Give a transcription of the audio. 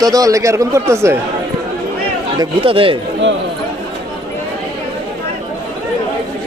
দেওয়ার লেগে এরকম করতেছে, এটা গুতা দেয়।